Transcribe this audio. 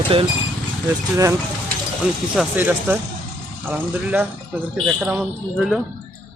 Hotel, restaurant অনেক কিছু আছে এই রাস্তায়। আলহামদুলিল্লাহ, আপনাদেরকে দেখার আমন্ত্রণ রইল।